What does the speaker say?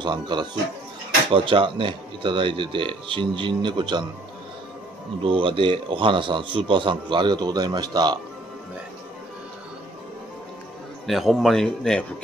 さんからスパチャね、いただいてて、新人猫ちゃんの動画で、お花さん、スーパーサンクスありがとうございました。ね、ほんまにね、不